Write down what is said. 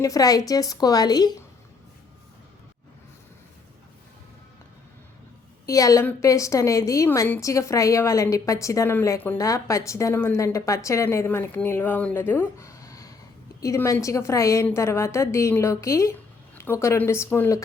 Fry చేసుకోవాలి. ఈ అల్లం పేస్ట్ అనేది మంచిగా ఫ్రై అవ్వాలండి, పచ్చిదనం లేకుండా. పచ్చిదనం ఉందంటే పచ్చడి అనేది మనకి నిల్వ ఉండదు. ఇది మంచిగా ఫ్రై అయిన తర్వాత దీనిలోకి ఒక 2 స్పూన్లు.